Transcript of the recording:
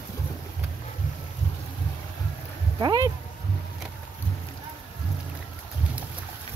Go ahead.